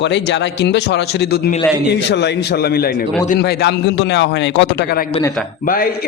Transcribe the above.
করে যারা কিনবে সরাসরি দুধ মিলায় নিয়ে যাবে। ইনশাল্লাহ ইনশাল্লাহ মিলাই নেবে। তো মতিন ভাই, দাম কিন্তু নেওয়া হয় নাই, কত টাকা রাখবেন এটা? ভাই?